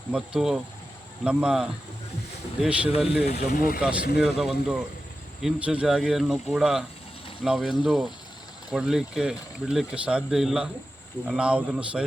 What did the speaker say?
ಮತ್ತು ನಮ್ಮ ದೇಶದಲ್ಲಿ ಜಮ್ಮು ಕಾಶ್ಮೀರದ ಒಂದು ಇಂಚು ಜಾಗೆಯನ್ನು ಕೂಡ ನಾವೆಂದೂ ಕೊಡಲಿಕ್ಕೆ ಬಿಡಲಿಕ್ಕೆ ಸಾಧ್ಯ ಇಲ್ಲ. ನಾವು ಅದನ್ನು.